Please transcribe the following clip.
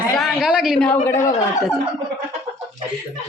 सांगा लागली मी, अवघड आहे बाबा आताच.